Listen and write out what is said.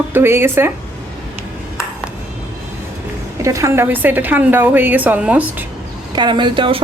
শক্ত হয়ে গেছে। এটা ঠান্ডা হয়েছে, এটা ঠান্ডাও হয়ে গেছে অলমোস্ট। ক্যারামেলটাও।